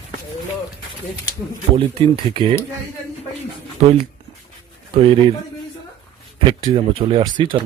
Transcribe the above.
Polythene থেকে তৈল তৈরির ফ্যাক্টরি আমরা চলে আসছি।